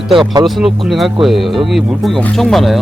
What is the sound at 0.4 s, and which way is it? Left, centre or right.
Speech, centre.